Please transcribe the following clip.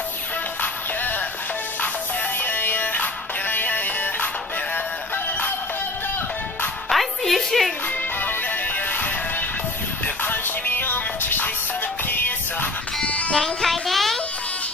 I see you, Shing. Dang Kai Dang.